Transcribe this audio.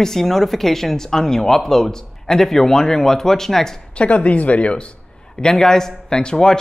Receive notifications on new uploads. And if you're wondering what to watch next, check out these videos. Again guys, thanks for watching.